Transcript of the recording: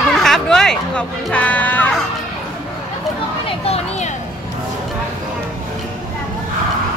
คุณครับด้วย ขอบคุณครับ ไปไหนต่อเนี่ย